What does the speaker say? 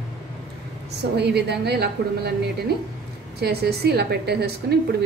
So ఈ విధంగా ఇలా కుడుములన్నిటిని చేసేసి ఇలా పెట్టేసేసుకుని ఇప్పుడు.